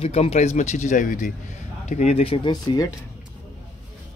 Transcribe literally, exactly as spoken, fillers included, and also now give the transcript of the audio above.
कम price में अच्छी चीज़ आई हुई थी, ठीक है। ये देख सकते हैं सी एट।